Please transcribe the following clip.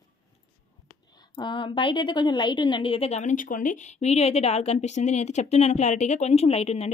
బయట అయితే కొంచెం లైట్ ఉందండి, ఇదైతే గమనించుకోండి. వీడియో అయితే డార్క్ కనిపిస్తుంది, నేనైతే చెప్తున్నాను క్లారిటీగా, కొంచెం లైట్ ఉందండి.